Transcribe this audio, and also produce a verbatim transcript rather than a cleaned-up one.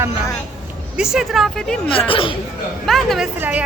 Mi? Bir şey itiraf edeyim mi? Ben de mesela.